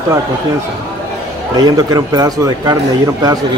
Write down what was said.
Toda confianza, creyendo que era un pedazo de carne y era un pedazo de